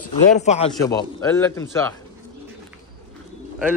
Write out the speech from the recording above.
غير فحل شباب، الا تمساح.